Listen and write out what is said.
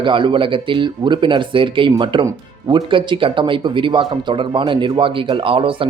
அலுவலகத்தில் உறுப்பினர் சேர்க்கை மற்றும் உட்கட்சி கட்டமைப்பு விரிவாக்கம் தொடர்பான நிர்வாகிகள் ஆலோசனை.